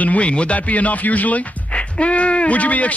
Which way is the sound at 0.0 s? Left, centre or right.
Left.